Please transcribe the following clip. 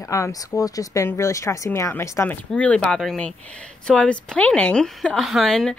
School's just been really stressing me out. My stomach's really bothering me. So I was planning on